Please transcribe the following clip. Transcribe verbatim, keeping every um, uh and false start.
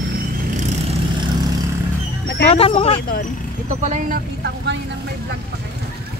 Magkano sukli doon? Ito pala yung nakita ko kaninang may vlog pa kayo.